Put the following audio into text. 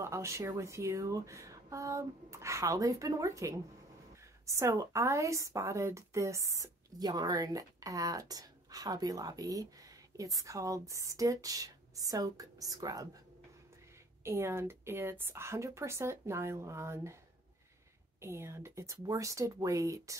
I'll share with you how they've been working. So I spotted this yarn at Hobby Lobby. It's called Stitch Soak Scrub, and it's 100% nylon, and it's worsted weight.